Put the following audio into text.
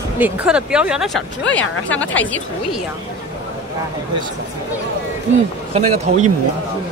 领克的标原来长这样啊，像个太极图一样。嗯，和那个头一模。